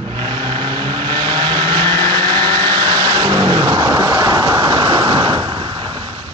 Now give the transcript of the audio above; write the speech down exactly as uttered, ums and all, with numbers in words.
(no speech)